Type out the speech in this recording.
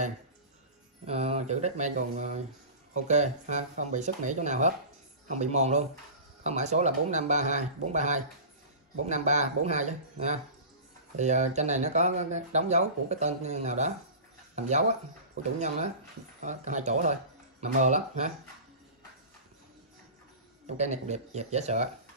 Chữ Redman còn ok ha, không bị sứt mẻ chỗ nào hết, không bị mòn luôn. Không, mã số là 4532 432 453 42 chứ ha. Thì trên này nó có cái đóng dấu của cái tên nào đó, làm dấu á, của chủ nhân á, có hai chỗ thôi mà mờ lắm ha. Trong cây này cũng đẹp, đẹp dễ sợ.